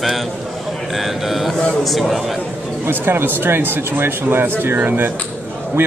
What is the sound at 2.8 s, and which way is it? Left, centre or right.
Speech, right.